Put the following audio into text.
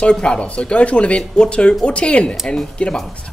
So proud of. So go to an event or two or 10 and get amongst.